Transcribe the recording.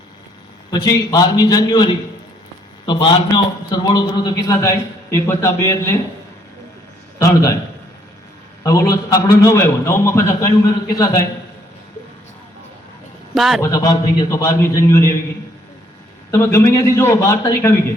પછી 12મી જાન્યુઆરી, તો 12નો સરવાળો કરો તો કેટલા થાય? 1 વત્તા 2 એટલે 3 થાય. હવે ઓલો આંકડો 9 આવ્યો, 9માં પાછા 3 ઉમેરો તો કેટલા થાય? 12. પાછા 12 થઈ ગયા, તો 12મી જાન્યુઆરી આવી ગઈ. તમે ગમે ત્યાંથી જુઓ, 12 તારીખ આવી ગઈ.